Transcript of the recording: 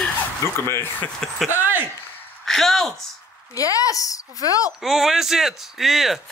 Doe ik ermee. Hey! Geld! Yes! Hoeveel? Hoeveel is het? Hier.